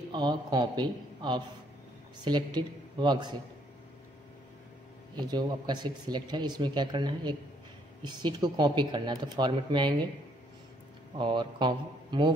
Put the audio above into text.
A copy of selected worksheet. ये जो आपका शीट सिलेक्ट है इसमें क्या करना है, एक इस शीट को कॉपी करना है। तो फॉर्मेट में आएंगे और मूव।